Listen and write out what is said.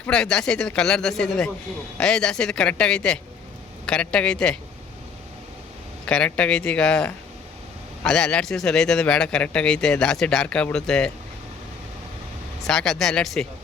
ಬಿಡ, ಜಾಸ್ತಿ ಆಯ್ತದೆ, ಕಲರ್ ಜಾಸ್ತಿ ಆಯ್ತದೆ. ಅಯ್ಯ, ಜಾಸ್ತಿ ಐತೆ. ಕರೆಕ್ಟಾಗೈತೆ, ಕರೆಕ್ಟಾಗೈತೆ, ಕರೆಕ್ಟಾಗೈತೆ. ಈಗ ಅದೇ ಅಲ್ಲಾಡ್ಸಿ ಸರಿ ಐತದೆ. ಬೇಡ, ಕರೆಕ್ಟಾಗೈತೆ. ಜಾಸ್ತಿ ಡಾರ್ಕ್ ಆಗ್ಬಿಡುತ್ತೆ. ಸಾಕು, ಅದನ್ನೇ ಅಲ್ಲಾಡ್ಸಿ.